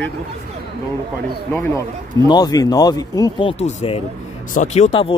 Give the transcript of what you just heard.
Pedro, dono do Palinho, 99. 99 1.0. Só que eu tava